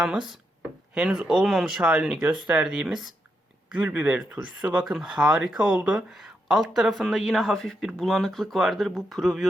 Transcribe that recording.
Henüz olmamış halini gösterdiğimiz gül biberi turşusu. Bakın harika oldu. Alt tarafında yine hafif bir bulanıklık vardır. Bu probiyotik.